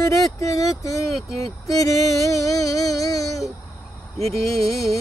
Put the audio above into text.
띠리띠리띠리띠리. 띠리.